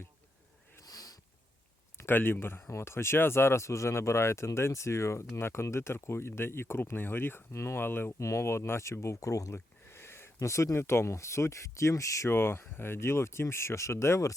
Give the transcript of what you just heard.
Калібр. От. Хоча зараз вже набирає тенденцію, на кондитерку йде і крупний горіх, ну але умова одна, щоб був круглий. Ну, суть не в тому. Суть в тім, що діло в тім, що шедевр.